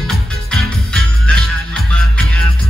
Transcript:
Lash on my back, yeah.